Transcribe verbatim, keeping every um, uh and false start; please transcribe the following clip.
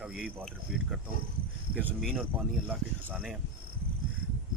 यही बात रिपीट करता हूँ कि ज़मीन और पानी अल्लाह के ख़जाने हैं।